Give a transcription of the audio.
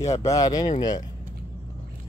He had bad internet.